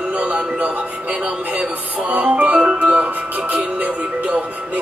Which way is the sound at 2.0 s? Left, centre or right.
Right.